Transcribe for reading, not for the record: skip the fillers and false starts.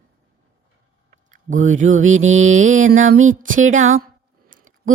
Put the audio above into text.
ഗുരുവിനെ നമിച്ചിടാം.